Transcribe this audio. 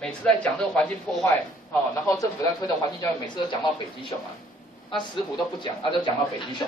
每次在讲这个环境破坏，然后政府在推的环境教育，每次都讲到北极熊啊，那石虎都不讲，啊，就讲到北极熊。